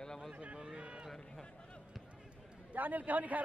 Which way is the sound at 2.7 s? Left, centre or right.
Right.